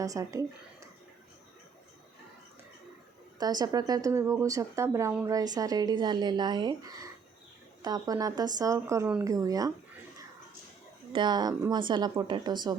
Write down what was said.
साठी. तर अशा प्रकारे तुम्ही बघू शकता, ब्राऊन राईस हा रेडी झालेला आहे. तर आपण आता सर्व करून घेऊया त्या मसाला पोटॅटोसोबत.